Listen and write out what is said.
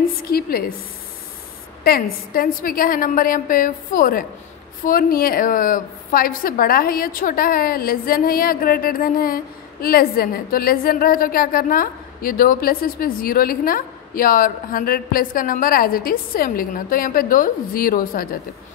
Tense की place, tense पे क्या है नंबर, यहाँ पे 4 है। 4 नियर 5 से बड़ा है या छोटा है, लेस देन है या ग्रेटर देन है, लेस देन है। तो लेस देन रहे तो क्या करना, ये दो प्लेसेस पे 0 लिखना या और 100 प्लेस का number as it is same लिखना। तो यहाँ पे दो जीरोस आ जाते।